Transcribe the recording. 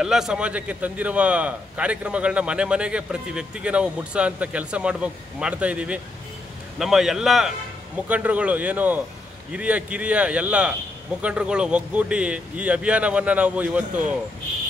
ಎಲ್ಲ ಸಮಾಜಕ್ಕೆ ತಂದಿರುವ ಕಾರ್ಯಕ್ರಮಗಳನ್ನ ಮನೆ ಮನೆಗೆ ಪ್ರತಿ ವ್ಯಕ್ತಿಗೆ ನಾವು ಮುಟ್ಸೋ ಅಂತ ಕೆಲಸ ಮಾಡ್ತಾ ಇದ್ದೀವಿ. ನಮ್ಮ ಎಲ್ಲ ಮುಖಂಡರುಗಳು, ಏನು ಹಿರಿಯ ಕಿರಿಯ ಎಲ್ಲ ಮುಖಂಡರುಗಳು ಒಗ್ಗೂಡಿ ಈ ಅಭಿಯಾನವನ್ನು ನಾವು ಇವತ್ತು.